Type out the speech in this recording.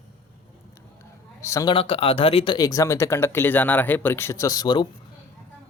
संगणक आधारित एक्झाम येथे कंडक्ट केली जाणार आहे. परीक्षेचं स्वरूप.